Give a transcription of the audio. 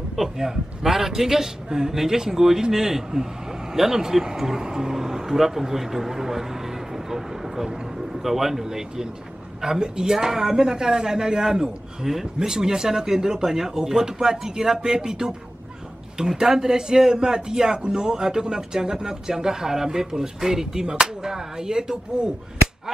Oh. Ya. Mara kengeshi? Nengeshi ngoli ne. Yano mtile turapo ngoli dogoro wali uka wano like yendi. Ame, ya, ame nakala kana li hano. Meshi unyashana kuendelo panya, opo tupatikila pepi tupu. Tumutandele she mati ya kuno, atwe kuna kuchanga, tuna kuchanga Harambee Prosperity, makura, aye tupu.